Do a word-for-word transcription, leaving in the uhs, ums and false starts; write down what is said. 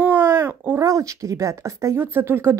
Ну а Уралочке, ребят, остается только